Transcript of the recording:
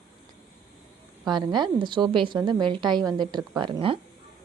பாருங்கள், இந்த soap base வந்து மெல்ட் ஆகி வந்துட்டுருக்கு பாருங்கள்.